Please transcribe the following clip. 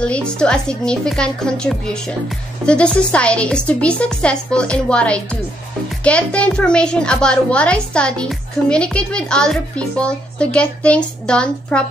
Leads to a significant contribution to the society is to be successful in what I do. Get the information about what I study, communicate with other people to get things done properly.